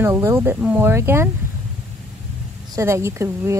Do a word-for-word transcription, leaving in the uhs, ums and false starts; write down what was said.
A little bit more again so that you could really